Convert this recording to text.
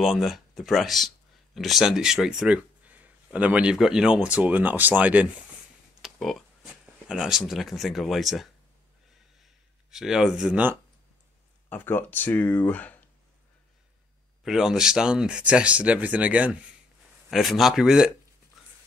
On the press and just send it straight through. And then when you've got your normal tool, then that'll slide in. But I know it's something I can think of later. So yeah, other than that, I've got to put it on the stand, tested everything again. And if I'm happy with it,